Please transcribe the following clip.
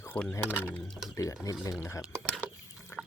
คนให้มันเดือดนิดนึงนะครับ